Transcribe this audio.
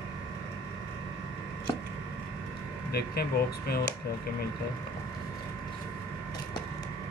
देखते हैं बॉक्स में और क्या क्या मिलता है।